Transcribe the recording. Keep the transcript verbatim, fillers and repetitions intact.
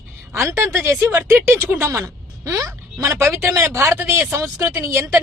అంతంత చేసి వాడు తిట్టించుకుంటాం మనం. ఉం? మన పవిత్రమైన భారతీయ సంస్కృతిని ఎంత.